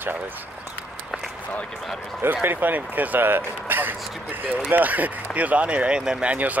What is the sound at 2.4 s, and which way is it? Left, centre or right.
A man's voice, right.